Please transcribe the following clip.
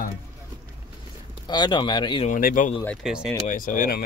It don't matter either one. They both look like piss anyway, so it don't matter.